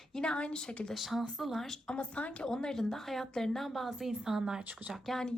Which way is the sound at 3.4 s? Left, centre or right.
Centre.